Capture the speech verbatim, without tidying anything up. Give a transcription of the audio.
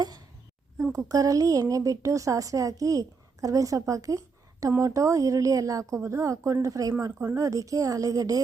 ಒಂದು ಕುಕ್ಕರಲ್ಲಿ ಎಣ್ಣೆ ಬಿಟ್ಟು ಸಾಸಿವೆ ಹಾಕಿ, ಕರ್ಬೇವಿನ ಸೊಪ್ಪು ಹಾಕಿ, ಟೊಮೊಟೊ, ಈರುಳ್ಳಿ ಎಲ್ಲ ಹಾಕ್ಕೋಬೋದು. ಹಾಕ್ಕೊಂಡು ಫ್ರೈ ಮಾಡಿಕೊಂಡು ಅದಕ್ಕೆ ಆಲೂಗಡ್ಡೆ.